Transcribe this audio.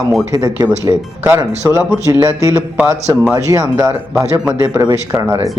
मोठे धक्के बसले आहेत. कारण सोलापूर जिल्ह्यातील 5 माजी आमदार भाजपमध्ये प्रवेश करणार आहेत.